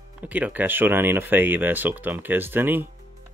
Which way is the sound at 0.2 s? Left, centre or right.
Centre.